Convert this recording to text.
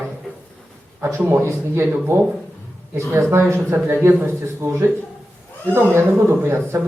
А чому? Якщо є любов, якщо я знаю, що це для єдності служить, відомо, я не буду боятися. Це